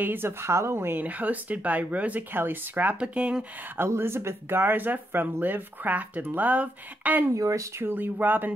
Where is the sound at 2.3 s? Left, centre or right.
Right.